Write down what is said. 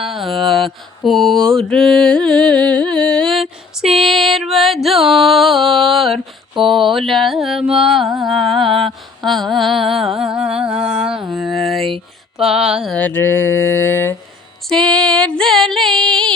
ஊரு சேர்வதோர் கோலமாய் பாரு சேர்தலை.